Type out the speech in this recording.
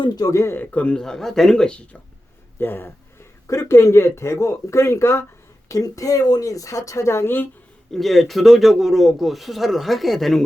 쪽의 검사가 되는 것이죠. 예. 그렇게 이제 되고, 그러니까 김태원이 4차장이 이제 주도적으로 그 수사를 하게 되는.